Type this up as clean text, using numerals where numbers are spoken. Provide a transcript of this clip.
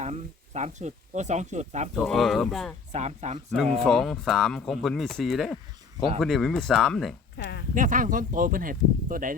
สามชุดโอ้สองชุดสามชุด เออ จ้ะ 3 3 1 2 3ของเพิ่นมีสี่เด้ของเพิ่นนี่มันมีสามนี่ ค่ะ แนวทางต้นโตเพิ่นให้ตัวใด